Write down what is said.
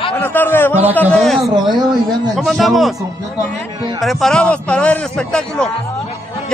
Buenas tardes, buenas tardes. Para que vean el rodeo y vean el ¿Cómo andamos? Completamente preparados para ver el espectáculo.